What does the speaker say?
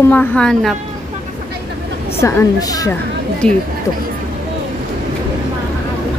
Mahanap saan siya dito.